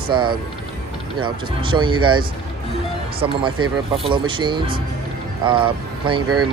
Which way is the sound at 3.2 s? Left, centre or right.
Centre.